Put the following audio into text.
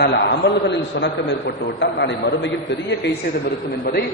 அமல்களில் சுணக்கம் ஏற்பட்டு விட்டால் நாளை மறுமையில் பெரிய கைசேதம் இருக்கும் என்பதை.